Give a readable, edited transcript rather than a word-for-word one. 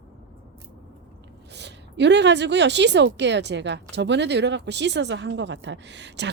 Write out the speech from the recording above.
요래 가지고요 씻어 올게요. 제가 저번에도 요래 갖고 씻어서 한 것 같아요. 자.